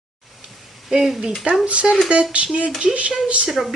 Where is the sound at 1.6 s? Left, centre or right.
Right.